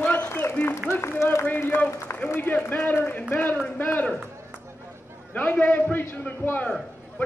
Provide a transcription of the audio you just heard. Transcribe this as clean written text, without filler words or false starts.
Watch that, we listen to that radio, and we get madder and madder and madder. Now I know I'm preaching to the choir, but